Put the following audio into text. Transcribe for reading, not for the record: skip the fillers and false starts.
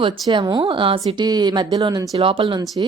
వచ్చాము సిటీ మధ్యలో నుంచి, లోపల నుంచి.